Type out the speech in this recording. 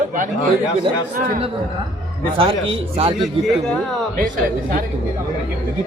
సార్కి gift. Gift.